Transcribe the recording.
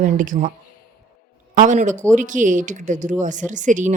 வேண்டிக்குவான். அவனோட கோரிக்கையை ஏற்றுக்கிட்ட துர்வாசர் சரின்னு